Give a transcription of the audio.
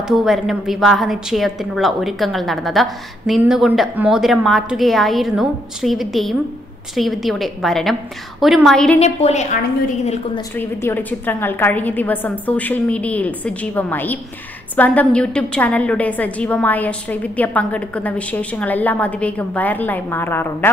വധൂവരനും വിവാഹ നിശ്ചയത്തിനുള്ള ഒരുക്കങ്ങൾ നടന്നത്. നിന്നുകൊണ്ട് മോതിരം മാറ്റുകയായിരുന്നു ശ്രീവിദ്യയും ശ്രീവിദ്യയുടെ വരനും. ഒരു മയിലിനെ പോലെ അണിഞ്ഞൊരുങ്ങി നിൽക്കുന്ന ശ്രീവിദ്യയുടെ ചിത്രങ്ങൾ കഴിഞ്ഞ ദിവസം സോഷ്യൽ മീഡിയയിൽ സജീവമായി. സ്വന്തം യൂട്യൂബ് ചാനലിലൂടെ സജീവമായ ശ്രീവിദ്യ പങ്കെടുക്കുന്ന വിശേഷങ്ങളെല്ലാം അതിവേഗം വൈറലായി മാറാറുണ്ട്.